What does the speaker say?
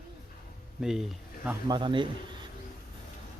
นี่เอามาทางนี้